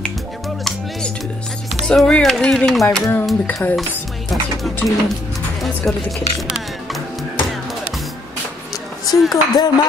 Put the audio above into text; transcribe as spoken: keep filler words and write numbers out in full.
Let's do this. So we are leaving my room because that's what we do. Let's go to the kitchen. Cinco de Mayo.